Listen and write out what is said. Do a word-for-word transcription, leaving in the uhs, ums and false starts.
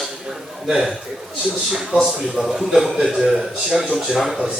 네, 칠십오 분입니다. 군데군데 이제 시간이 좀 지남에 따라서.